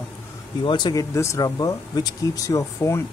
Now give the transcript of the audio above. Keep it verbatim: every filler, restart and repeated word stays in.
You also get this rubber which keeps your phone.